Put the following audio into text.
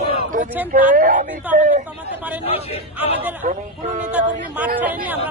করেছেন, তারপরে কিন্তু আমাদের কমাতে পারেনি। আমাদের কোনো নেতাকর্মী মাঠ ছাড়েনি। আমরা।